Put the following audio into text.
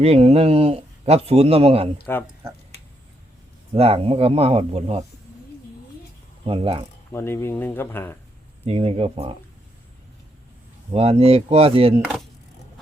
วิ่ง1กับ0เนาะมั้งหัน ครับ ล่างมันก็มาหอดบนหอดล่าง วันนี้วิ่ง1กับ5 วิ่ง1กับ5วันนี้ก็เสียน